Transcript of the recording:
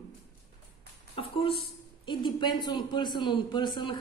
Of course, it depends on person on person.